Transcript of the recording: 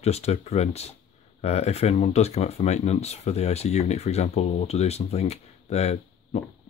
just to prevent if anyone does come up for maintenance for the AC unit, for example, or to do something, they're not